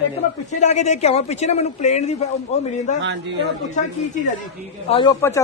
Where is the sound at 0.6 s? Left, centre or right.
Left.